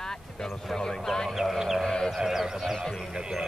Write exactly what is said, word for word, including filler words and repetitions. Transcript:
Jonathan Holling down uh, competing at the